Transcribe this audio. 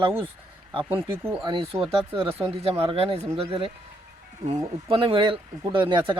ऊस आपण पिकू आणि स्वतःच रसवंतीच्या मार्गाने समजा त्याला उत्पन्न मिळेल, कुठं न्यायचं.